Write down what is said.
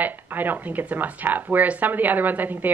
I don't think it's a must-have. Whereas some of the other ones, I think they